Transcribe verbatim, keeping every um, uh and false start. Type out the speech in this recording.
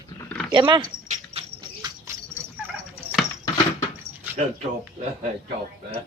เก็บมา จบเลยจบเลย